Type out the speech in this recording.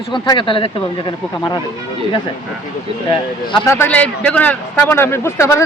কিছুক্ষণ থাকে তাহলে দেখতে পাবেন যেখানে পোকা মারা যাবে, ঠিক আছে? আপনারা তাহলে এই বেগুনের স্থাপন আপনি বুঝতে পারবেন।